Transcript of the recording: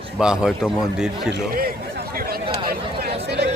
বা হয়তো মন্দির ছিল।